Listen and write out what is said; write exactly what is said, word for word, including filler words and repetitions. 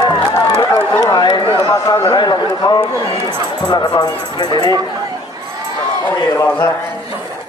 ไม่ต้องรู้หายไม่ต้องมาสร้างอะไรเราไม่ต้อง คนละกระตังไม่เดี๋ยวนี้ โอเคลองครับ。